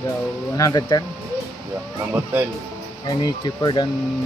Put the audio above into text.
The 110? Yeah, number 10. Any cheaper than